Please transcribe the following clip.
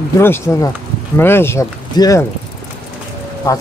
Društvena mreža dijeli.